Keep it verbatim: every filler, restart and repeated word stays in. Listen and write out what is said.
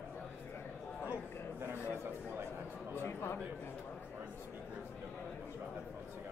Oh, Then I realized that's more like She bought it. Or in speakers and don't really much about headphones. So you